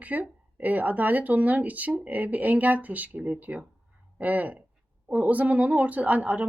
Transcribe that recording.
adalet onların için bir engel teşkil ediyor. O zaman onu ortadan.